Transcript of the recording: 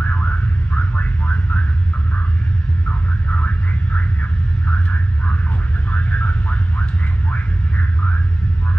ILS, runway 19, approach, Alpha Charlie 832, contact Brussels departure on 118.25.